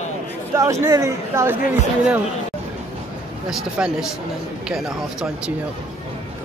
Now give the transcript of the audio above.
That was nearly 3-0. Let's defend this and then get in at half time 2-0.